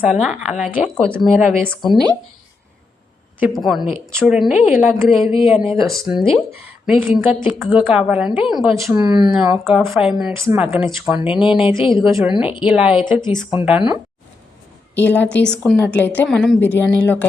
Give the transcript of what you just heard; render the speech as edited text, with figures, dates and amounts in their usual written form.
మసాలా అలాగే కొత్తిమీర వేసుకుని తిప్పుకోండి. చూడండి, ఇలా గ్రేవీ అనేది వస్తుంది. మీకు ఇంకా థిక్గా కావాలంటే ఇంకొంచెం ఒక 5 మినిట్స్ మగ్గనిచ్చుకోండి. నేనైతే ఇదిగో చూడండి, ఇలా అయితే తీసుకుంటాను. ఇలా తీసుకున్నట్లయితే మనం బిర్యానీలో.